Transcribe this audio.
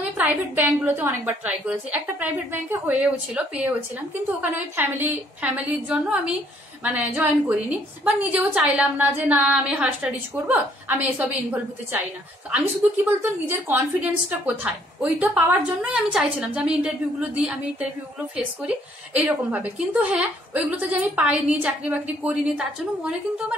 আমি প্রাইভেট ব্যাংকগুলোতে অনেকবার ট্রাই করেছি, একটা প্রাইভেট ব্যাংকে হয়েও ছিল, পেয়েও ছিলাম, কিন্তু ওখানে ওই ফ্যামিলির জন্য আমি মানে জয়েন করিনি, বা নিজেও চাইলাম না যে না আমি হায়ার স্টাডিজ করবো, আমি এসবে ইনভলভ হতে চাই না। তো আমি শুধু কি বলতো, নিজের কনফিডেন্সটা কোথায় ওইটা পাওয়ার জন্যই আমি চাইছিলাম যে আমি ইন্টারভিউগুলো দিই, আমি ইন্টারভিউগুলো ফেস করি এইরকম ভাবে। কিন্তু হ্যাঁ, ওইগুলোতে যে আমি পাইনি, চাকরি বাকরি করিনি, তার জন্য মনে কিন্তু আমার